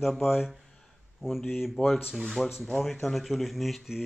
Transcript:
Dabei und die Bolzen. Die Bolzen brauche ich dann natürlich nicht. Die